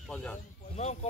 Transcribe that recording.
Não.